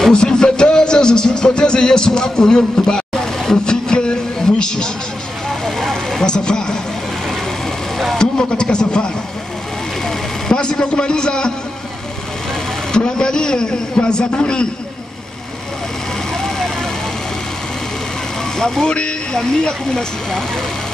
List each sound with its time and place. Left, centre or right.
0.0 s music: centre
5.5 s vehicle: centre
6.2 s a man's voice: left
8.2 s a man's voice: centre
10.0 s vehicle: centre
12.9 s a man's voice: left
16.4 s vehicle: centre
18.6 s a man's voice: centre